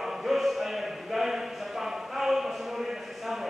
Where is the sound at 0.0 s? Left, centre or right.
Centre.